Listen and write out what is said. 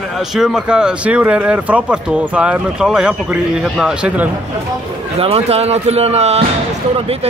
7 marka sigur er frábært og það er mun klárlega að hjálpa okkur í seinni leiknum. Það vantaði náttúrulega stóran bita.